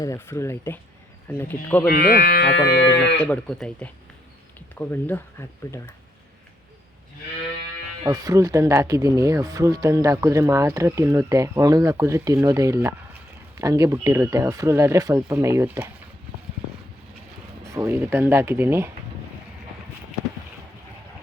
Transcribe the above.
ಅಫ್ರೂಲ್ ಐತೆ, ಅದನ್ನ ಕಿತ್ಕೊಬಂದು ಹಾಕೋಣ. ನೋಡಿ, ಮತ್ತೆ ಬಡ್ಕೋತೈತೆ. ಕಿತ್ಕೊಬಂದು ಹಾಕ್ಬಿಡೋಣ. ಅಫ್ರೂಲ್ ತಂದು ಹಾಕಿದ್ದೀನಿ. ಅಫ್ರೂಲ್ ತಂದು ಹಾಕಿದ್ರೆ ಮಾತ್ರ ತಿನ್ನುತ್ತೆ, ಒಣಗಿ ಹಾಕಿದ್ರೆ ತಿನ್ನೋದೇ ಇಲ್ಲ, ಹಂಗೆ ಬಿಟ್ಟಿರುತ್ತೆ. ಅಫ್ರೂಲ್ ಆದರೆ ಸ್ವಲ್ಪ ಮೇಯುತ್ತೆ. ಸೊ ಈಗ ತಂದು ಹಾಕಿದ್ದೀನಿ.